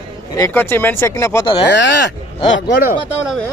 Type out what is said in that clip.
ఎక్కువచ్చి మనిషి ఎక్కినా పోతుందా? గోడు.